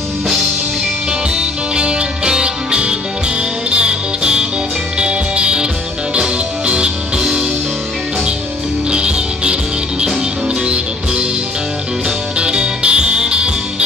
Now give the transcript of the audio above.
(no speech)